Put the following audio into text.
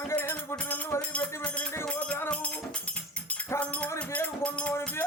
ఏమి పుట్టినల్లు వదిలిపెట్టి పెట్టింటికి పోతాను. కన్నోని పేరు కొన్నోని పేరు.